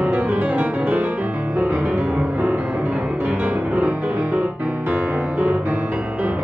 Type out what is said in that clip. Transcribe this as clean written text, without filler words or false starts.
(no speech)